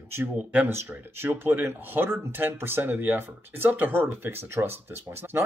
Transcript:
She will demonstrate it. She'll put in 110% of the effort. It's up to her to fix the trust at this point. It's not